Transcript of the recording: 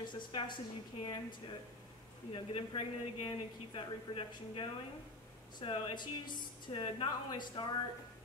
As fast as you can to, get them pregnant again and keep that reproduction going. So it's used to not only start